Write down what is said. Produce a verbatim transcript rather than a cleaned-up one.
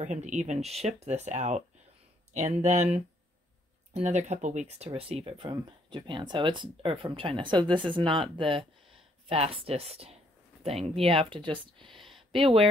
For him to even ship this out, and then another couple weeks to receive it from Japan. So it's, or from China. So this is not the fastest thing. You have to just be aware.